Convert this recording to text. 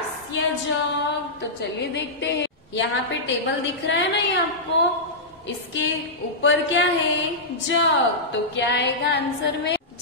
या जग? तो चलिए देखते हैं। यहाँ पे टेबल दिख रहा है ना ये आपको, इसके ऊपर क्या है? जग। तो क्या आएगा आंसर में?